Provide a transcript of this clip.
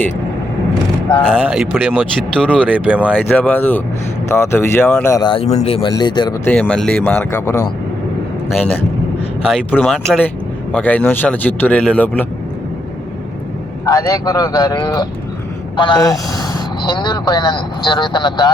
ఇప్పుడేమో చిత్తూరు, రేపేమో హైదరాబాదు, తర్వాత విజయవాడ, రాజమండ్రి, మళ్ళీ తిరుపతి, మళ్ళీ మార్కాపురం. నాయన ఇప్పుడు మాట్లాడే ఒక 5 నిమిషాలు చిత్తూరు వెళ్ళే లోపల. అదే గురువు గారు, మన హిందువుల పైన జరుగుతున్న.